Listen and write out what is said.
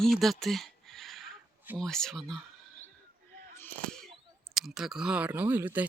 Снідати. Ось воно. Так гарно. Ой, людей.